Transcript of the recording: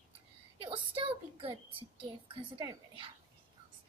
It will still be good to give because I don't really have anything else.